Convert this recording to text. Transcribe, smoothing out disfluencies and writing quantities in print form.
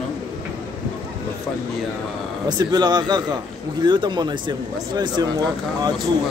Bafani ya Basepelaka kaka, mokili ezotambola na esengo, esengo atu.